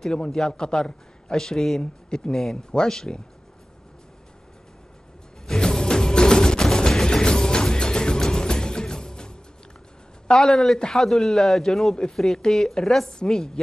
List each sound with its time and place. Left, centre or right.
0.0 s a man's voice: centre
5.5 s music: centre
10.2 s a man's voice: centre